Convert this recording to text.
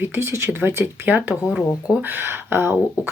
2025 року.